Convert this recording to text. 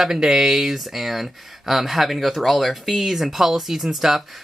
7 days and having to go through all their fees and policies and stuff.